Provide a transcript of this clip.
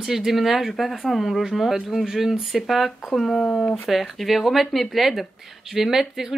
Si je déménage, je vais pas faire ça dans mon logement, donc je ne sais pas comment faire. Je vais remettre mes plaids, je vais mettre des trucs.